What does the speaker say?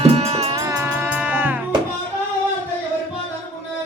నువ్వు పాట పాడితే ఎవరి పాట అనుకున్నా?